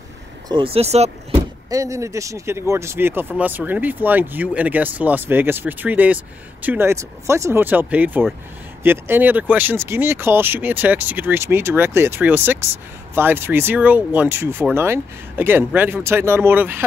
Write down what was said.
Close this up. And in addition to getting a gorgeous vehicle from us, we're going to be flying you and a guest to Las Vegas for 3 days, 2 nights, flights and hotel paid for. If you have any other questions, give me a call, shoot me a text. You could reach me directly at 306-530-1249. Again, Randy from Titan Automotive.